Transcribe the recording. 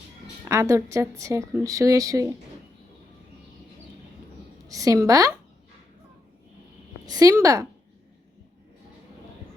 আদর চাচ্ছে এখন শুয়ে শুয়ে। Simba, Simba.